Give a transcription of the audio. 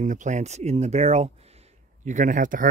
The plants in the barrel, you're going to have to